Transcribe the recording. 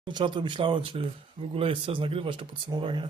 Znaczy o tym myślałem, czy w ogóle jest sens nagrywać to podsumowanie.